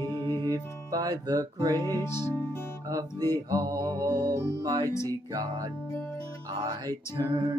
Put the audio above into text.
Saved by the grace of the Almighty God, I turn.